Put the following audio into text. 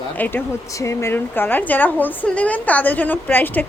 এটা হচ্ছে maroon colour. যারা হোলসেল নেবেন তাদের জন্য প্রাইসটা।